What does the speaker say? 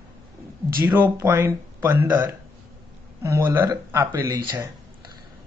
0.15 molar આપેલી છે.